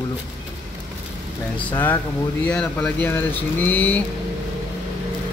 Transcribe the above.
Lensa, kemudian apalagi yang ada di sini?